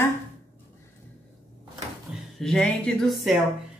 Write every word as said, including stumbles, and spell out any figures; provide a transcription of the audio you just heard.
Gente do céu.